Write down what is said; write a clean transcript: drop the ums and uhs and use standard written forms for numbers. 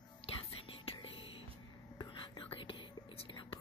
Definitely do not look at it. It's inappropriate.